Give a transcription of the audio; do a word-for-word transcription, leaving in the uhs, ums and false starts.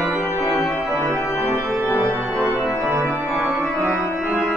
(no speech)